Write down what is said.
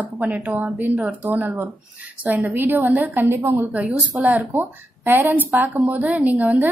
தப்பு பண்ணிட்டோம் அப்படின்ற ஒரு தோணல் வரும். ஸோ இந்த வீடியோ வந்து கண்டிப்பாக உங்களுக்கு யூஸ்ஃபுல்லாக இருக்கும். பேரண்ட்ஸ் பார்க்கும்போது நீங்கள் வந்து.